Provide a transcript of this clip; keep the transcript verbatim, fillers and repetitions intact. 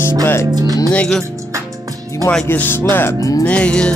Smacked, nigga. You might get slapped, nigga.